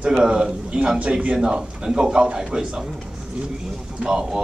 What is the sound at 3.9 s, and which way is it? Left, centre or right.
Speech, centre.